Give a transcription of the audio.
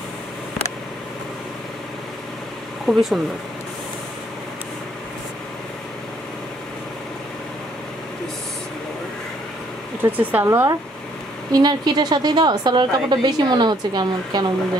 খুবই সুন্দর। এটা হচ্ছে সালোয়ার। ইনার কিটের সাথেই দাও। সালোয়ার কাপড়টা বেশি মনে হচ্ছে কেমন কেন?